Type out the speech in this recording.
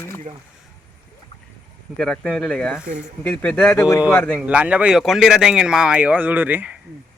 ఇంకా రక్తం వెళ్ళలేగా. ఇంకా ఇది పెద్ద అయితే గురికి వారది. లంజ పోయి కొండిరా దెంగిండు మా అయ్యో చూడుర్రి.